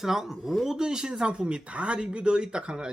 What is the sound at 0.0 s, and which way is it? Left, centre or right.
A man's voice, centre.